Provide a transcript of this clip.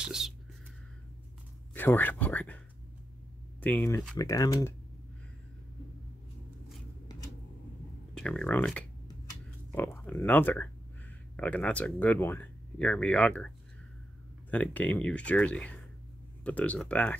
Just peel right apart. Dean McAmmond. Jeremy Roenick. Whoa, another. Like, and that's a good one. Jeremy Yager. That a game-used jersey. Put those in the back.